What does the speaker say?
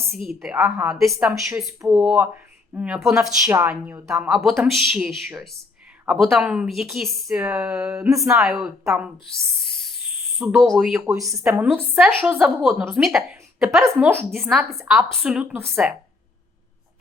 Освіти, ага, десь там щось по навчанню, там, або там ще щось, або там якісь, не знаю, там судовою якоюсь системою, ну все, що завгодно, розумієте? Тепер зможуть дізнатись абсолютно все.